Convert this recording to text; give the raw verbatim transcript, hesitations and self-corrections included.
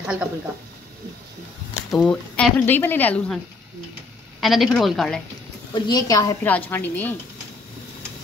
हल्का फुल्का। तो ए फिर दही भल्ले ले आलू खान इन्हों फिर रोल कर ले। और ये क्या है फिर आज हांडी में?